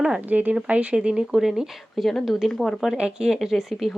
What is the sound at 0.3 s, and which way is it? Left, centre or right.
Speech, right.